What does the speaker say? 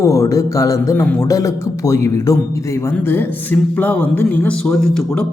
கலந்து நம் உடலுக்கு போய்விடும். இதை வந்து சிம்பிளாக வந்து நீங்கள் சோதித்து கூட.